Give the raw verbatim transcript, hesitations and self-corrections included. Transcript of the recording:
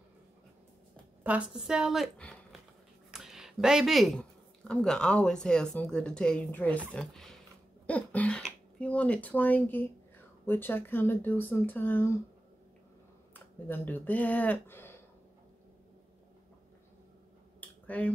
Pasta salad. Baby, I'm gonna always have some good Italian dressing. If you want it twangy, which I kinda do sometimes, we're gonna do that. Okay.